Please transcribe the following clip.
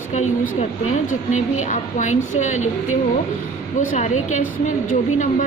का यूज़ करते हैं। जितने भी आप पॉइंट्स लिखते हो वो सारे क्या इसमें जो भी नंबर।